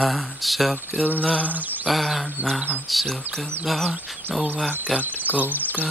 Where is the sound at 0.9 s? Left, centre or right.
Right.